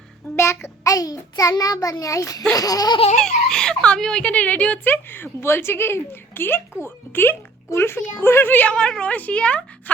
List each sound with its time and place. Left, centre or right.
0.3 s child singing: left
0.9 s a child's voice: left
3.2 s speech: centre
4.9 s a woman's voice: left